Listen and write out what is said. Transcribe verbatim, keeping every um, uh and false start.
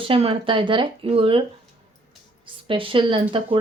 ಮಾಡ್ತಾ ಇದ್ದಾರೆ. ಇವರು ಸ್ಪೆಷಲ್ ಅಂತ ಕೂಡ.